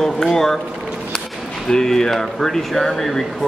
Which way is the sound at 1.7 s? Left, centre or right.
Centre.